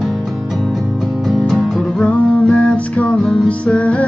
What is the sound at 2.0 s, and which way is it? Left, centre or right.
Music, centre.